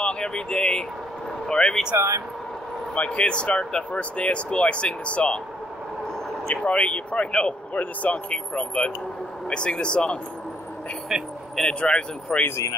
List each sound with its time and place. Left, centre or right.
0.0 s speech: centre
2.0 s speech: right
2.9 s speech: left
6.5 s speech: left
7.7 s speech: left
11.6 s speech: centre